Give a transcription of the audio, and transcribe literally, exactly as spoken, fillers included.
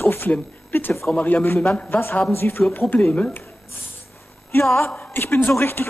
Ufflen. Bitte, Frau Maria Mümmelmann, was haben Sie für Probleme? Ja, ich bin so richtig